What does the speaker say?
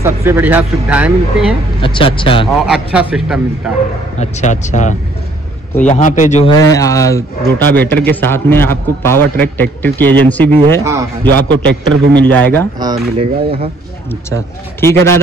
सबसे बढ़िया सुविधाएं मिलती हैं। अच्छा अच्छा। और अच्छा सिस्टम मिलता है। अच्छा अच्छा। तो यहाँ पे जो है रोटावेटर के साथ में आपको power track tractor की एजेंसी भी है। हाँ। जो आपको ट्रैक्टर भी मिल जाएगा। हाँ, मिलेगा यहाँ। अच्छा ठीक है दादा।